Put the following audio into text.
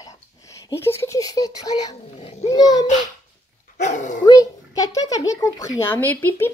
Et qu'est-ce que tu fais, toi, là? Non, mais... Oui, caca, t'as bien compris, hein, mais pipi,